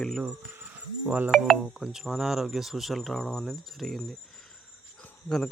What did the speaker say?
వాళ్ళకు కొంచెం అనారోగ్య సూచనలు రావడం అనేది జరిగింది. కనుక.